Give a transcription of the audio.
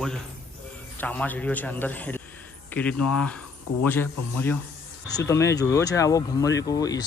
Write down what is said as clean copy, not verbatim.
ચામાચીડિયો છે અંદર. કે રીતનો આ કૂવો છે ભમરિયો. શું તમે જોયો છે આવો ભમરિયો કૂવો?